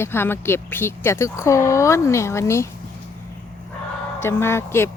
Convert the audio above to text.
จะพามาเก็บพริกจ้ะทุกคนเนี่ยวันนี้ จะมาเก็บ